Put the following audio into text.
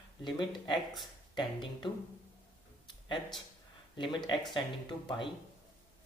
Limit x tending to h, limit x tending to pi।